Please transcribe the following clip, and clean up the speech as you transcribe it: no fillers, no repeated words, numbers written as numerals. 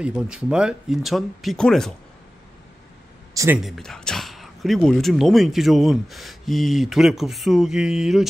이번 주말 인천 비콘에서 진행됩니다. 자, 그리고 요즘 너무 인기 좋은 이 두랩 급수기를.